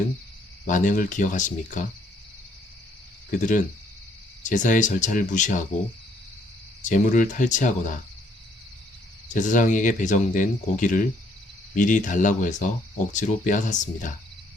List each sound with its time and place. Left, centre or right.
0.7 s speech: left
3.3 s speech: left
6.8 s speech: left
9.3 s speech: left